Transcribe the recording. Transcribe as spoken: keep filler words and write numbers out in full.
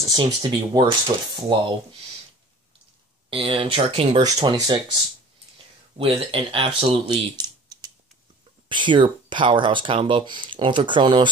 It seems to be worse with Flow. And Shark King Burst twenty-six with an absolutely pure powerhouse combo. Ultra Chronos.